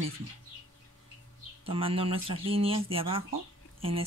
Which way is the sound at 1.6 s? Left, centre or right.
Centre.